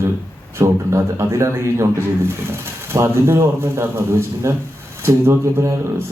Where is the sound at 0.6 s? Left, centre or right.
Right.